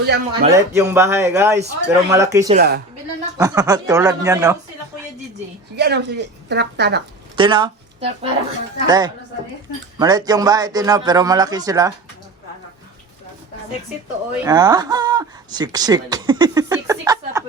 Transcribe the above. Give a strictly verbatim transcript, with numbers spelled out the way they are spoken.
Maliit yung bahay, guys, pero malaki sila. Tulad niya, no? Sila Kuya Gigi. Sige, ano, sige, tarak-tarak. Tino? Te. Maliit yung bahay, Tino, pero malaki sila. Sexy to, oy. Ah, siksik. Six six sa.